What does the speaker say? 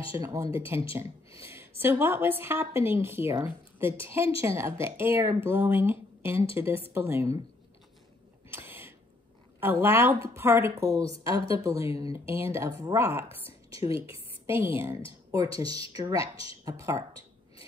On the tension. So what was happening here? The tension of the air blowing into this balloon allowed the particles of the balloon and of rocks to expand or to stretch apart.